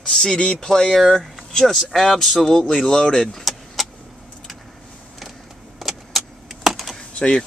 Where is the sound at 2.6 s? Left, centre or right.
Left.